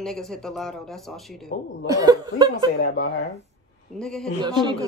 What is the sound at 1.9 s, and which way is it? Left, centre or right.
Speech, centre.